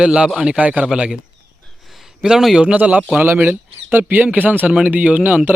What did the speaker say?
लाभ आणि काय करावे लागेल? मित्रांनो, योजनाचा लाभ कोणाला मिळेल? तर PM किसान सन्मान निधी योजनेअंतर्गत.